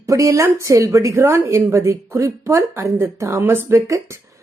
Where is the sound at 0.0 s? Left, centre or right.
Right.